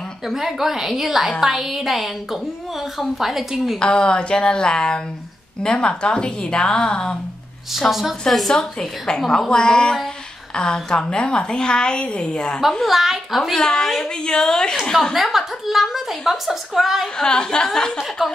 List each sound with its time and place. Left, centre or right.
0.3 s a woman's voice: centre
3.2 s a woman's voice: centre
3.8 s a woman's voice: centre
8.3 s a woman's voice: centre
8.5 s a woman's voice: centre
12.8 s a woman's voice: centre
15.1 s a woman's voice: centre
17.2 s a woman's voice: centre
18.2 s a woman's voice: centre